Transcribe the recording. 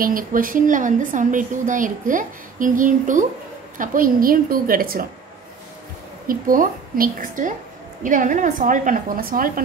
இங்கே கொஷினில் வந்து 7/2 தான் இருக்குது. இங்கேயும் 2, அப்போது இங்கேயும் 2 கிடச்சிரும். இப்போது நெக்ஸ்ட்டு இதை வந்து நம்ம சால்வ் பண்ண போகிறோம். சால்வ்.